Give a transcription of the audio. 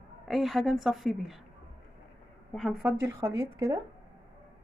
اي حاجة نصفي بيها. وهنفضي الخليط كده.